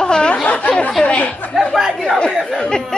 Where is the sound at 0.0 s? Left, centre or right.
Left.